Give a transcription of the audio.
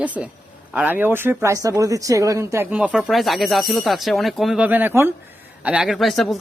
ঠিক আছে? আর আমি অবশ্যই প্রাইসটা বলে দিচ্ছি, এগুলো কিন্তু একদম অফার প্রাইস। আগে যা ছিল তার চেয়ে অনেক কমে পাবেন এখন। আমি আগের প্রাইসটা বলতে